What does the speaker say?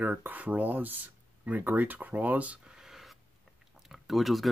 Cross, I mean Great Cross, which was going